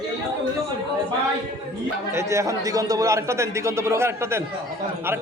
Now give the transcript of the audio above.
এই যে এখন দিগন্ত বড়ুয়া আরেকটা দেন, দিগন্ত বড়ুয়াকে আরেকটা দেন। আরেকটা।